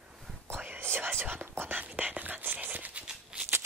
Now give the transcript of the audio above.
こういうシュワシュワの粉みたいな感じですね。